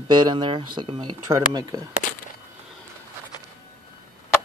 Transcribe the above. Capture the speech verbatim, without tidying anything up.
Bit in there so I can make, try to make a.